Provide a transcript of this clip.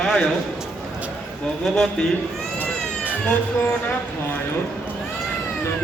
ভগবতী লোকনাথায়।